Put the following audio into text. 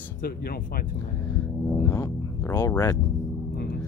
So you don't find too many. No, they're all red. Mm-hmm.